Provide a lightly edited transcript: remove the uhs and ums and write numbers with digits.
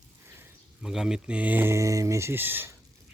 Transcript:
Magamit ni Mrs.